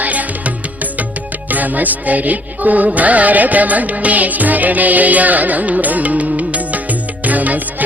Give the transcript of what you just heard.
നമസ്കരിപ്പു ഭാരതമങ്ങേ സ്മരണയാ നമ്രം.